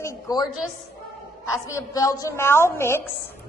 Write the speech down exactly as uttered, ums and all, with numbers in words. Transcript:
Gorgeous. Has to be a Belgian Mal mix.